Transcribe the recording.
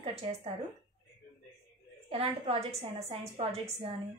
ఇక్కడ చేస్తారు. ఎలాంటి ప్రాజెక్ట్స్ అయినా, సైన్స్ ప్రాజెక్ట్స్ కానీ.